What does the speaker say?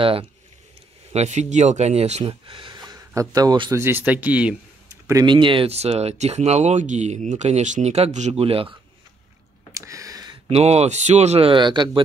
Офигел, конечно, от того, что здесь такие применяются технологии. Ну, конечно, не как в «Жигулях». Но все же, как бы.